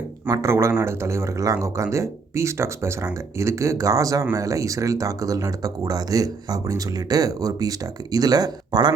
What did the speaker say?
மற்ற உலக நாடு தலைவர்கள்லாம் அங்கே உட்காந்து பீஸ் டாக்ஸ் பேசுகிறாங்க. இதுக்கு காசா மேலே இஸ்ரேல் தாக்குதல் நடத்தக்கூடாது அப்படின்னு சொல்லிட்டு ஒரு பீஸ் டாக்கு. இதில் பல